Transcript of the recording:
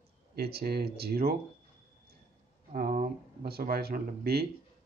એ છે 0, 222 મતલબ 2.